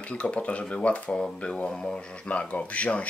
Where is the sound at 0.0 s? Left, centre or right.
Left.